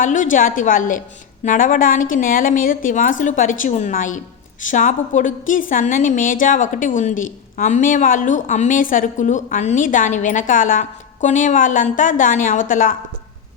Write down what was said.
వాళ్ళూ జాతివాళ్ళే. నడవడానికి నేలమీద తివాసీలు పరిచి వున్నాయి. షాపు పొడుగ్కి సన్నని మేజా ఒకటి వుంది. అమ్మేవాళ్ళు, అమ్మే సరుకులు అన్నీ దాని వెనకాల, కొనేవాళ్ళంతా దాని అవతల.